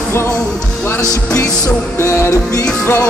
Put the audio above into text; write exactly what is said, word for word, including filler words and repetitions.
Phone. Why does she be so mad at me for?